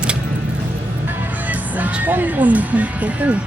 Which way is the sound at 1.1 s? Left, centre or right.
Right.